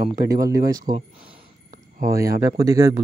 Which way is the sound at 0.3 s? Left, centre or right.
Centre.